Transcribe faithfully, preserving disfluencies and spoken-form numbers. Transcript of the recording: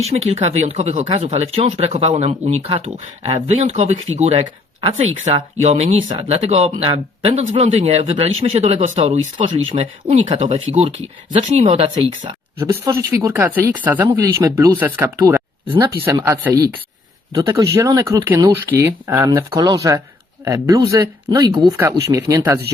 Mieliśmy kilka wyjątkowych okazów, ale wciąż brakowało nam unikatu, e, wyjątkowych figurek A C X-a i Ominisa. Dlatego, e, będąc w Londynie, wybraliśmy się do Lego Store'u i stworzyliśmy unikatowe figurki. Zacznijmy od A C X-a. Żeby stworzyć figurkę A C X-a, zamówiliśmy bluzę z kapturem z napisem A C X. Do tego zielone krótkie nóżki, em, w kolorze, e, bluzy, no i główka uśmiechnięta z